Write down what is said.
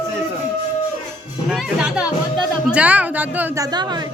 যাও, দাদা দাদা হয়।